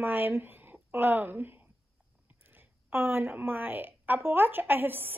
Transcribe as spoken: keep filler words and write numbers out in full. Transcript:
My, um, on my Apple Watch, I have